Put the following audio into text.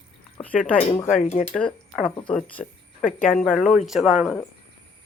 കുറച്ച് ടൈം കഴിഞ്ഞിട്ട് അടപ്പത്ത് വെക്കാൻ വെള്ളം ഒഴിച്ചതാണ്.